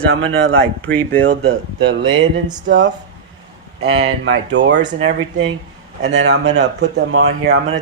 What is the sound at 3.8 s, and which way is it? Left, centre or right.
Speech, right.